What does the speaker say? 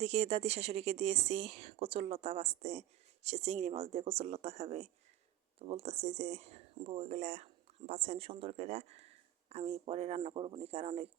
এদিকে দাদি শাশুড়িকে দিয়েছি কচুরলতা বাছতে, সে চিংড়ি মাছ দিয়ে কচুরলতা খাবে। তো বলতেছে যে বউ এগুলা বাছেন সুন্দর করে, আমি পরে রান্না করবো নি, কারণ এই।